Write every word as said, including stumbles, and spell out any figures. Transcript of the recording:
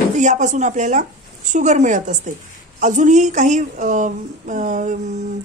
तर यापासून आपल्याला शुगर मिळत असते. अजूनही काही.